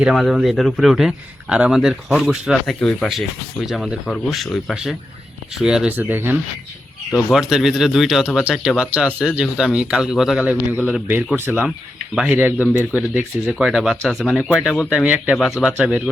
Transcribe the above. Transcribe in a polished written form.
মাঝে মাঝে এটার উপরে উঠে। আর আমাদের খরগোশরা থাকে ওই পাশে, ওই যে আমাদের খরগোশ ওই পাশে শুয়ে রয়েছে দেখেন। তো গর্তের ভিতরে দুইটা অথবা চারটা বাচ্চা আছে। যেহেতু আমি গতকালে আমি ওগুলো বের করছিলাম, বাহিরে একদম বের করে দেখছি যে কয়টা বাচ্চা আছে, মানে কয়টা বলতে আমি একটা বাচ্চা বের।